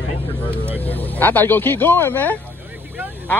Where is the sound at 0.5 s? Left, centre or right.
Centre.